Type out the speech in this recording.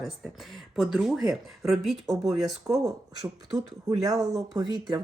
По-друге, робіть обов'язково, щоб тут гуляло повітря.